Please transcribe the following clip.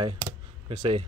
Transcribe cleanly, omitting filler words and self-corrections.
We say